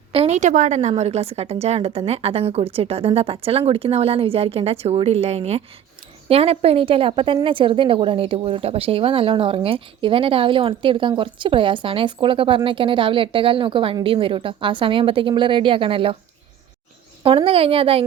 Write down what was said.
എണീറ്റ പാടന്നെ അമ്മ ഒരു ഗ്ലാസ് കട്ടൻ ചായ ഉണ്ട് തന്നെ, അതങ്ങ് കുടിച്ചിട്ടോ. അതെന്താ പച്ചവെള്ളം കുടിക്കുന്ന പോലാന്ന് വിചാരിക്കേണ്ട, ചൂടില്ല ഇനിയെ. ഞാനെപ്പോൾ എണീറ്റാലും അപ്പം തന്നെ ചെറുതിന്റെ കൂടെ എണീറ്റ് പോരും കേട്ടോ. പക്ഷേ ഇവ നല്ലോണം ഉറങ്ങേ. ഇവനെ രാവിലെ ഉണർത്തിയെടുക്കാൻ കുറച്ച് പ്രയാസമാണ്. സ്കൂളൊക്കെ പറഞ്ഞേക്കാൻ രാവിലെ 8:15 വണ്ടിയും വരും കേട്ടോ. ആ സമയമാകുമ്പോഴത്തേക്കും നമ്മൾ റെഡിയാക്കണമല്ലോ. ഉണർന്നു കഴിഞ്ഞാൽ അതാ.